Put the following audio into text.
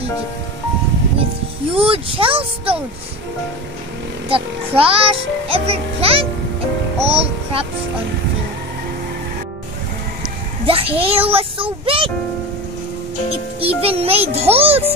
Egypt with huge hailstones that crushed every plant and all crops on field. The hail was so big, it even made holes.